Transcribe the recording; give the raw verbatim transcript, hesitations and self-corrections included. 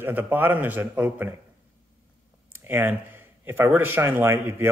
At the bottom, there's an opening. And if I were to shine light, you'd be